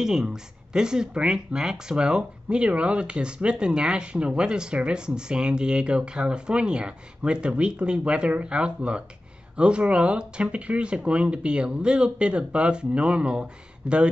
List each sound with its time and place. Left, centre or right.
0.0 s speech: centre